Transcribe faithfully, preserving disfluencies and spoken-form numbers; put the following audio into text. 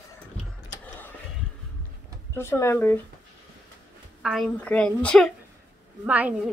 Just remember, I'm cringe. My new